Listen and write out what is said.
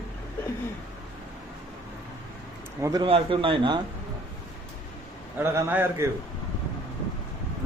আমাদের রুমে আর কেউ নাই না? টাকা নাই আর কেউ।